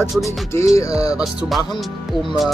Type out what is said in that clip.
So eine Idee, was zu machen, um